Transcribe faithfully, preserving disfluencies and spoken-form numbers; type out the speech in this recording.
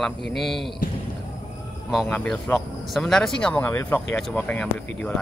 Malam ini mau ngambil vlog. Sebenarnya sih nggak mau ngambil vlog ya, cuma pengen ngambil video.